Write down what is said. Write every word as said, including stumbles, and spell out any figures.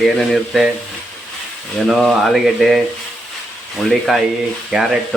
ಏನೇನಿರುತ್ತೆ ಏನೋ ಆಲೂಗೆಡ್ಡೆ, ಹುಳ್ಳಿಕಾಯಿ, ಕ್ಯಾರೆಟು.